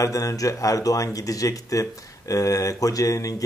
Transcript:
Önce Erdoğan gidecekti. Kocaeli'nin